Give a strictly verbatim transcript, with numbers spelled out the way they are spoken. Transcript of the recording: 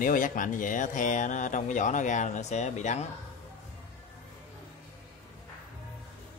Nếu mà dắt mạnh như vậy the nó trong cái vỏ nó ra nó sẽ bị đắng.